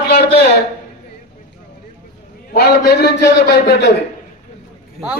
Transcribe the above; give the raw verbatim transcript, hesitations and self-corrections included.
మాట్లాడితే వాళ్ళు బెదిరించేది, భయపెట్టేది.